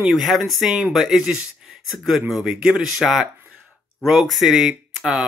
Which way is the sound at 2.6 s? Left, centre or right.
Right.